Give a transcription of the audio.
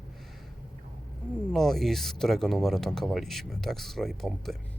No i z którego numeru tankowaliśmy, tak, z której pompy.